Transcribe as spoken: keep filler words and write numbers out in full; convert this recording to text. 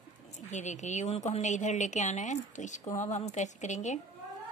ये देखिए, ये ऊन को हमने इधर लेके आना है, तो इसको अब हम कैसे करेंगे।